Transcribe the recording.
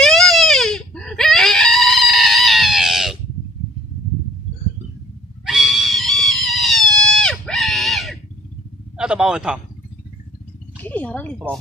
اے تاں ٻہو اتھاں۔ کی یار علی؟ ٻہو۔